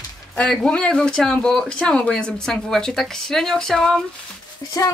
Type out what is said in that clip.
Głównie go chciałam, bo chciałam ogólnie zrobić Sangwoo, raczej tak średnio chciałam. Chciałam.